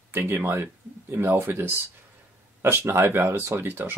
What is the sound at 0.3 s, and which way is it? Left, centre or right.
Speech, right.